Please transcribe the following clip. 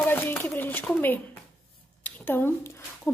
Salgadinho aqui pra gente comer. Então,